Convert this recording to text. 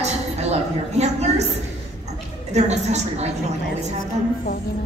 I love your antlers. They're an accessory, right? You don't like always have them?